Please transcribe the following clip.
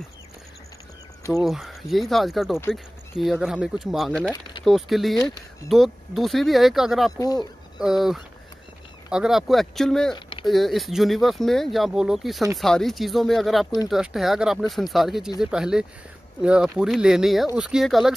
तो यही था आज का टॉपिक कि अगर हमें कुछ मांगना है तो उसके लिए दो दूसरी भी है एक, अगर आपको एक्चुअल में इस यूनिवर्स में या बोलो कि संसारी चीज़ों में अगर आपको इंटरेस्ट है, अगर आपने संसार की चीज़ें पहले पूरी लेनी है, उसकी एक अलग।